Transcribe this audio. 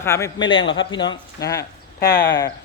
คาไม่แรงหรอกครับพี่น้องนะฮะถ้า